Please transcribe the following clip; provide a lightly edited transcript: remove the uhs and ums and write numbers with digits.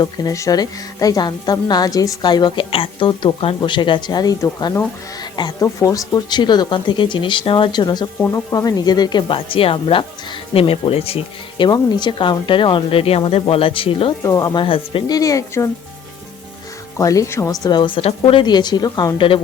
দক্ষিণেশ্বরে, তাই জানতাম না যে স্কাইওয়াকে এত দোকান বসে গেছে। আর এই দোকানও এত ফোর্স করছিল দোকান থেকে জিনিস নেওয়ার জন্য, সো কোনো ক্রমে নিজেদেরকে বাঁচিয়ে আমরা নেমে পড়েছি। এবং নিচে কাউন্টারে অলরেডি আমাদের বলা ছিল, তো আমার হাজব্যান্ডেরই একজন কলিগ সমস্ত ব্যবস্থাটা করে দিয়েছিল কাউন্টারে।